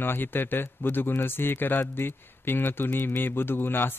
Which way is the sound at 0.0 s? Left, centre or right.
Left.